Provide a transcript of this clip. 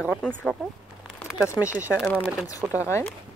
Rottenflocken. Das mische ich ja immer mit ins Futter rein.